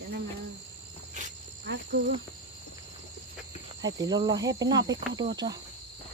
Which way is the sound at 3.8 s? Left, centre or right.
Centre.